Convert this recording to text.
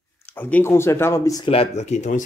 Alguém consertava bicicletas aqui, então esse